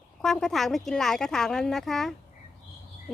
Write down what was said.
ความกระถางไปกินหลายกระถางแล้วนะคะ